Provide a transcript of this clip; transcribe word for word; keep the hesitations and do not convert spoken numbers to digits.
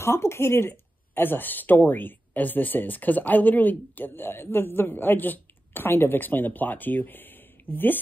Complicated as a story as this is, because I literally, the, the, I just kind of explained the plot to you. This